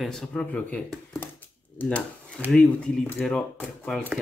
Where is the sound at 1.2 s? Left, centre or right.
Left.